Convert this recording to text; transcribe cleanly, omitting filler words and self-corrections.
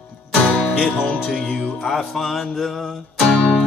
Get home to you, I find the.